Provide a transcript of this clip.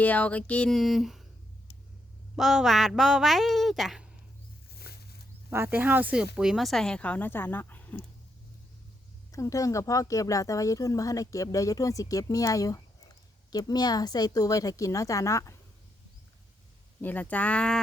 ยวก็กิน บ่หวาดบ่ไหว้จ้ะ ว่าแต่เฮาซื้อปุ๋ยมาใส่ให้เขาเนาะจ้ะเนาะ เทิงๆกับพ่อเก็บแล้วแต่ว่ายายทุนบ่ทันได้เก็บเดี๋ยวยายทุนสิเก็บเมียอยู่ เก็บเมียใส่ตู้ไว้ถ้ากินเนาะจ้ะเนาะ นี่ละจ้า